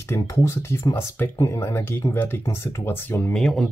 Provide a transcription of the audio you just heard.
Den positiven Aspekten in einer gegenwärtigen Situation mehr und